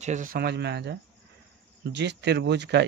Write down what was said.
अच्छे से समझ में आ जाए। जिस त्रिभुज का